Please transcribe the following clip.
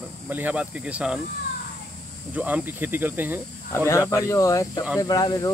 मलिहाबाद के किसान जो आम की खेती करते हैं, और यहाँ पर जो है सबसे बड़ा।